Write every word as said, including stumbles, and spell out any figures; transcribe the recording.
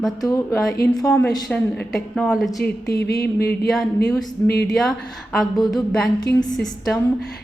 ಮತ್ತು information technology, T V media, news media ಆಗ್ಬೋದು, banking system.